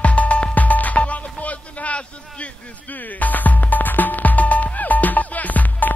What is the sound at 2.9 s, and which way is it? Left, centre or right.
Music, left.